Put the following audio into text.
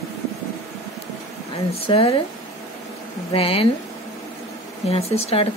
Answer when, यहाँ से start.